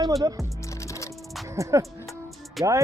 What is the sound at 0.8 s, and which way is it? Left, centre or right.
Music, left.